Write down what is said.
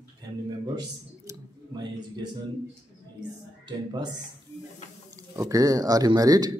Family members. My education is 10 pass. Okay, are you married?